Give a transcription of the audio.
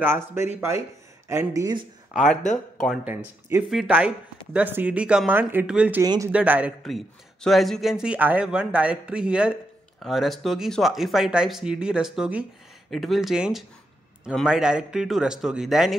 Raspberry Pi, and these are the contents. If we type the cd command, it will change the directory. So as you can see, I have one directory here, Rastogi. So if I type cd Rastogi, it will change my directory to Rastogi. Then